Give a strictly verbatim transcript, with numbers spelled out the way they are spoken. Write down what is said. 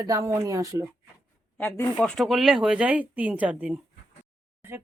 ডামও নিয়ে আসলো। একদিন কষ্ট করলে হয়ে যায় তিন চার দিন।